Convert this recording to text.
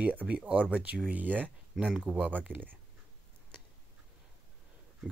अभी और बची हुई है ननकू बाबा के लिए।